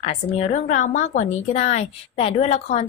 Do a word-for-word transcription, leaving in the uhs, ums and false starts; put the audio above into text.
อาจจะมีเรื่องราวมากกว่านี้ก็ได้ แต่ด้วยละคร